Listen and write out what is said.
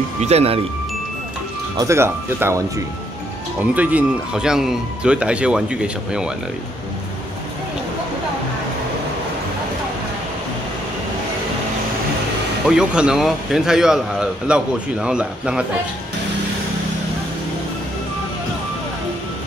鱼在哪里？哦，这个要打玩具。我们最近好像只会打一些玩具给小朋友玩而已。哦，有可能哦，甜菜又要来了，绕过去，然后来让它倒。